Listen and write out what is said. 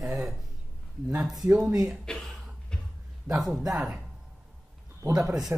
Nazioni da fondare o da preservare.